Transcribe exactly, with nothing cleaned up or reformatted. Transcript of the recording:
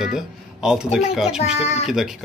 altı dakika açmıştık. iki dakika.